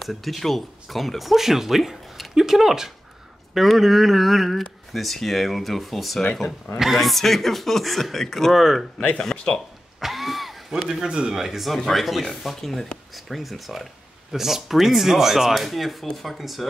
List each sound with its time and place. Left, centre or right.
0.0 s speech: centre
9.9 s a sound: centre
10.7 s speech: centre
11.1 s speech: right
11.3 s speech: centre
11.7 s speech: centre
12.5 s speech: centre
13.1 s speech: centre